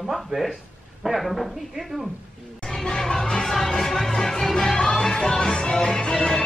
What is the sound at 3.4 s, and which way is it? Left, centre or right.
Music, centre.